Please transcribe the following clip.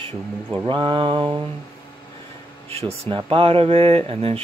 She'll move around. She'll snap out of it, and then